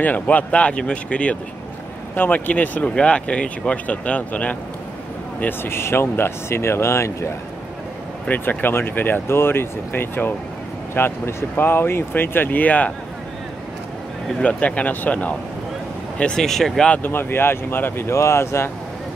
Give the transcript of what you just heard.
Boa tarde, meus queridos. Estamos aqui nesse lugar que a gente gosta tanto, né? Nesse chão da Cinelândia. Em frente à Câmara de Vereadores, em frente ao Teatro Municipal e em frente ali à Biblioteca Nacional. Recém-chegado de uma viagem maravilhosa.